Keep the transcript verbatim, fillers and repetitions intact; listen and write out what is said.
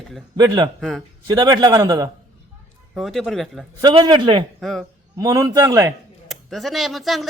भेटलं. हां. शिदा भेटला का आनंदाचा? हो, ते पण भेटलं. सगळंच भेटलंय. हो. म्हणून चांगलं आहे. तसं नाही, मग चांगलं.